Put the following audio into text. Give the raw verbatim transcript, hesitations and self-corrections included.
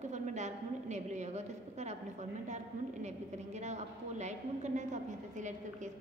Phone में dark mode enable हो जाएगा। तो इस प्रकार आप अपने फ़ोन में dark mode enable करेंगे। अगर आपको लाइट मोड करना है तो आप यहाँ से सिलेक्ट करके इस